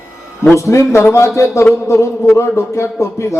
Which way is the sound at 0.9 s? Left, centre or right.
Left.